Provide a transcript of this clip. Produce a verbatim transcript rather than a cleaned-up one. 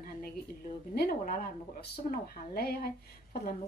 Hanaga iloobinina. Walaalaha nagu cusubna waxaan leeyahay, fadlan.